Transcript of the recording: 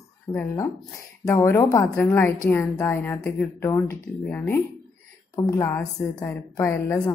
വെള്ളം. ഇതാ ഓരോ പാത്രങ്ങളായിട്ട് ഞാൻ ഇതാ അതിനകത്തേക്ക് ഇട്ടുകൊണ്ടിരിക്കുകയാണ്. ഇപ്പം ഗ്ലാസ്, തരപ്പ, എല്ലാ.